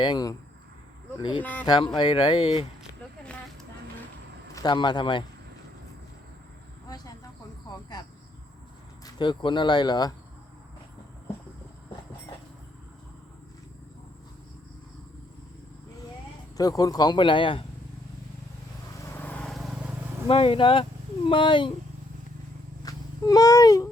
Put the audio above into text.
ง ลุก หรือ ขึ้นมา ทำอะไร ลุกขึ้นมาตามมา ตามมาทำไม เพราะฉันต้องขนของกลับ เธอขนอะไรเหรอ เยอะแยะ เธอขนของไปไหนอ่ะ ไม่นะ ไม่ ไม่